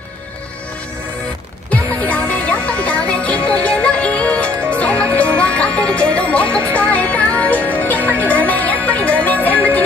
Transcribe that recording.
やっぱりダメ、やっぱりダメ、きっと言えない。そんなことわかってるけどもっと伝えたい。やっぱりダメ、やっぱりダメ、全部。